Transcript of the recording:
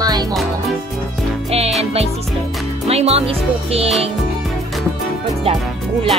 My mom and my sister. My mom is cooking, what's that? Gulay.